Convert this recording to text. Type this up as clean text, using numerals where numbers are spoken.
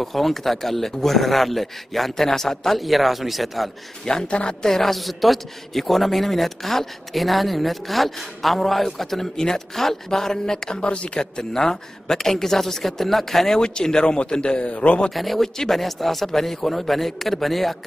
ከሆንክ ታውቃለህ፣ ትወረራለህ። ያንተን ያሳጣል፣ የራሱን ይሰጣል። ያንተን አጥተህ የራሱ ስትወስድ ኢኮኖሚንም ይነጥቅሃል፣ ጤናንም ይነጥቅሃል፣ አእምሮአዊ እውቀትንም ይነጥቅሃል። ባርነት ቀንበር ውስጥ ይከትና በቅኝ ግዛት ውስጥ ይከትና ከኔ ውጭ እንደ ሮቦት ከኔ ውጭ በእኔ አስተሳሰብ፣ በእኔ ኢኮኖሚ፣ በእኔ እቅድ፣ በእኔ።